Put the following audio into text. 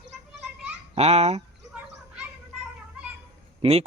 నీ.